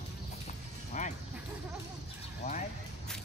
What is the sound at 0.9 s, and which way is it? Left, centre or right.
Bow-wow, left.